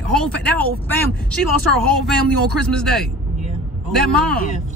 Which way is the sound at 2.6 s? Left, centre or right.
Centre.